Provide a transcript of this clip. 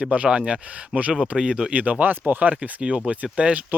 Бажання, можливо, приїду і до вас по Харківській області теж.